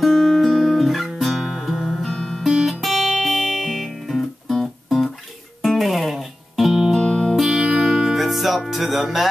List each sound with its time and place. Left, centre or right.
0.0 s guitar: centre
2.1 s music: centre
2.4 s guitar: centre
2.8 s music: centre
4.8 s guitar: centre
5.6 s music: centre
7.0 s music: left
7.3 s music: centre